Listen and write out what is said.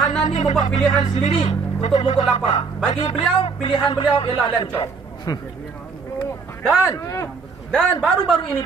Hanan ni membuat pilihan sendiri untuk mogok lapar. Bagi beliau, pilihan beliau ialah lamb chop. Dan baru-baru ini.